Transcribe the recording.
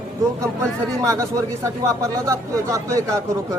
तो कंपल्सरी मागासवर्गीयसाठी वापरला जातोय का खरोखर?